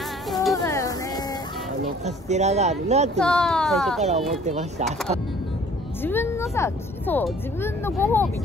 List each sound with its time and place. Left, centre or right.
0.3 s music: centre
0.7 s a sound: centre
2.0 s speech: right
3.2 s speech: centre
4.5 s speech: right
6.0 s speech: centre